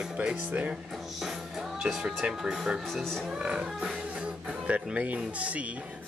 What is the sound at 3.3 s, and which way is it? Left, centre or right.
Speech, centre.